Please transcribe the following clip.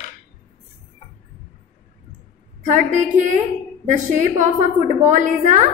Third देखिए, the shape of a football is a.